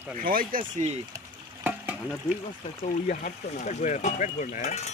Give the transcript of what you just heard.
খাওয়াইতাছি আমরা দুই বস্তা তো ইয়ে হাঁটতো না। পেট ভরে না।